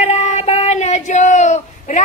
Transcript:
બનજો.